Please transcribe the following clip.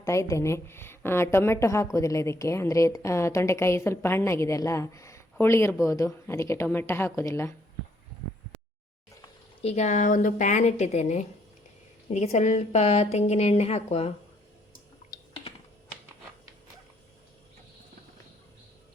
ಇದ್ದೇನೆ. ಟೊಮೆಟೊ ಹಾಕೋದಿಲ್ಲ ಇದಕ್ಕೆ, ಅಂದರೆ ತೊಂಡೆಕಾಯಿ ಸ್ವಲ್ಪ ಹಣ್ಣಾಗಿದೆ ಅಲ್ಲ, ಹುಳಿ ಇರ್ಬೋದು, ಅದಕ್ಕೆ ಟೊಮೆಟೊ ಹಾಕೋದಿಲ್ಲ. ಈಗ ಒಂದು ಪ್ಯಾನ್ ಇಟ್ಟಿದ್ದೇನೆ. ಇದಕ್ಕೆ ಸ್ವಲ್ಪ ತೆಂಗಿನ ಎಣ್ಣೆ ಹಾಕುವ.